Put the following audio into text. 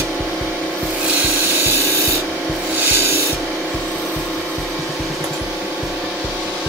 (no speech)